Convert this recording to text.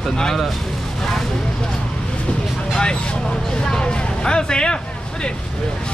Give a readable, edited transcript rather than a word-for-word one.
等他了。来，还有谁啊？快点。